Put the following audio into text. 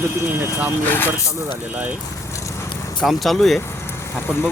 पद्धतीने हे काम लवकर चालू झालेलं आहे. काम चालू आहे, आपण बघू.